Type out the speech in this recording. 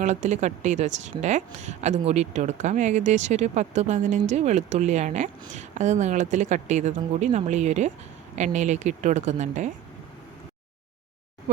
നീളത്തിൽ കട്ട് ചെയ്ത് വെച്ചിട്ടുണ്ട്, അതും കൂടി ഇട്ട് കൊടുക്കാം. ഏകദേശം ഒരു 10-15 വെളുത്തുള്ളിയാണ്, അത് നീളത്തിൽ കട്ട് ചെയ്തതും കൂടി നമ്മൾ ഈ ഒരു എണ്ണയിലേക്ക് ഇട്ട് കൊടുക്കുന്നുണ്ട്.